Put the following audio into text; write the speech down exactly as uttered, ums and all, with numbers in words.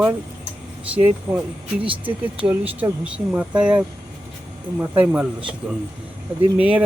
সে তিরিশ থেকে চল্লিশটা ঘুষি মাথায় আর মাথায় মারলো শুধু। দিয়ে মেয়ের।